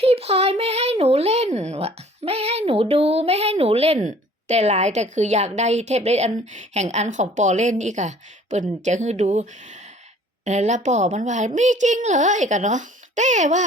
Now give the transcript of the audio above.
พี่พลอยไม่ให้หนูเล่นวะ ไม่ให้หนูดู ไม่ให้หนูเล่น แต่หลายแต่คืออยากได้แท็บเล็ตอันแหมอันของป้อเล่นอี้ก่ะ เปิ้นจะหื้อดู แล้วป้อมันว่า มีจริงเหรอ อี้ก่ะเนาะ แต่ว่า